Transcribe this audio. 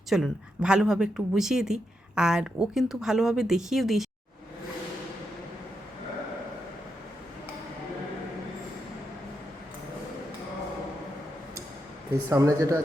চলুন ভালোভাবে একটু বুঝিয়ে দিই, আর ও কিন্তু ভালোভাবে দেখিয়েও দিয়েছে। এই সামনে যেটা।